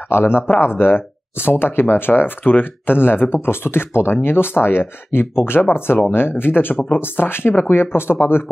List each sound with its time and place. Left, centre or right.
0.1 s speech: left